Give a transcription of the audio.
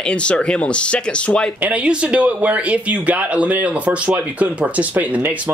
Insert him on the second swipe. And I used to do it where if you got eliminated on the first swipe, you couldn't participate in the next